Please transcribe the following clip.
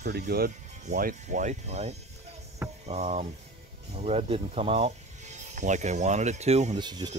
Pretty good. White, white, right? The red didn't come out like I wanted it to, and this is just a